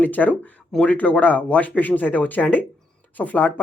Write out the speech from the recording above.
ఇచ్చారు. మూడిట్లో కూడా వాష్ బేసిన్స్ అయితే వచ్చాయండి. So flat.